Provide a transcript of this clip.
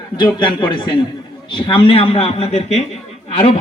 যোগদান করেছেন। সামনে আমরা আপনাদেরকে আরো।